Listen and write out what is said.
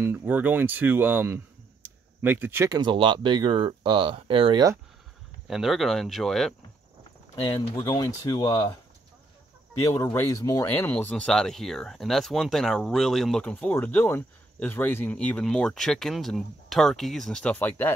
And we're going to make the chickens a lot bigger area, and they're going to enjoy it. And we're going to be able to raise more animals inside of here. And that's one thing I really am looking forward to doing, is raising even more chickens and turkeys and stuff like that.